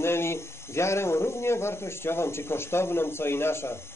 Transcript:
Wiarę równie wartościową czy kosztowną, co i nasza.